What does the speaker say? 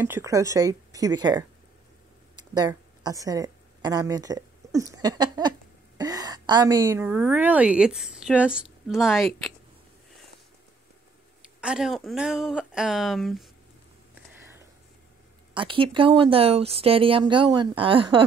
To crochet pubic hair. There, I said it, and I meant it. I mean, really, it's just like, I don't know. I keep going though, steady I'm going.